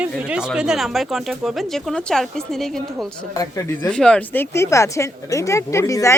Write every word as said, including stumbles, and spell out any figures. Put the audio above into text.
Video স্ক্রিনে number contact করবেন, যে কোনো চার পিস নিলেই কিন্তু হোলসেল। একটা ডিজাইন। শর্টস দেখতেই পাচ্ছেন, এটা একটা ডিজাইন।